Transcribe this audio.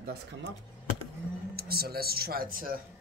That's come up. So let's try to.